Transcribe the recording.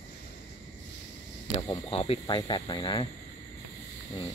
เดี๋ยวผมขอปิดไฟแฟลชหน่อยนะ